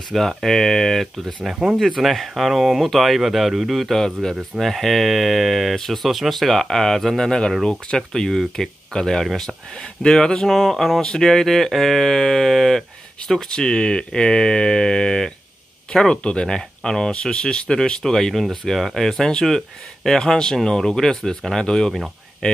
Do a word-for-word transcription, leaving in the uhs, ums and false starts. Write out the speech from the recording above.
ですが、えー、っとですね、本日ね、あの、元愛馬であるルーターズがですね、えー、出走しましたが、あ残念ながらろく着という結果でありました。で、私の、あの、知り合いで、えー、一口、えー、キャロットでね、あの、出資してる人がいるんですが、えー、先週、えー、阪神のろくレースですかね、土曜日の。